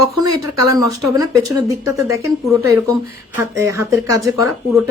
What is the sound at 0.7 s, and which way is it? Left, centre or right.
A woman's voice, centre.